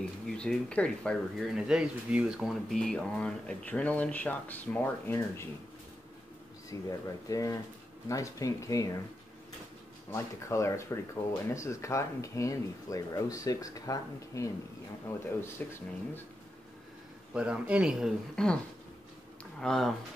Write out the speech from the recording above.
YouTube, Carity Fiber here, and today's review is going to be on Adrenaline Shock Smart Energy. You see that right there? Nice pink can. I like the color, it's pretty cool. And this is cotton candy flavor, 06 cotton candy. I don't know what the 06 means. But anywho,